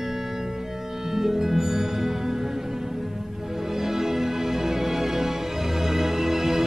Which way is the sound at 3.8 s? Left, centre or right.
Centre.